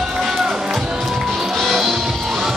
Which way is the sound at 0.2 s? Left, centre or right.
Centre.